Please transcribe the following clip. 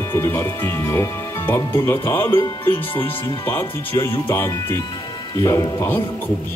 De Martino, Babbo Natale e i suoi simpatici aiutanti. E al Parco.